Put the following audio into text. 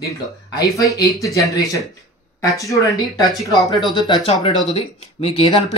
దీంట్లో i5 8th generation. Touch చూడండి, touch ఇక్కడ ఆపరేట్ అవుతుంది, టచ్ ఆపరేట్ అవుతుంది. మీకు ఏదైనా.